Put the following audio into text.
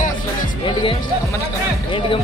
ఏంటికి? ఏంటికి?